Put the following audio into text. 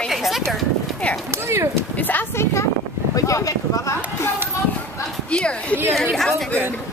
Oké, is lekker. Hier. Doe je. Dit is aansteken. Word je ook lekker warm? Hier. Hier. Aansteken.